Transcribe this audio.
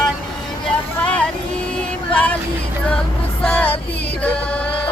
व्यापारी पालीच पुसती ग.